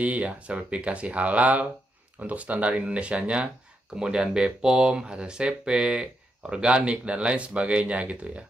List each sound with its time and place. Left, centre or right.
0.0 s speech: right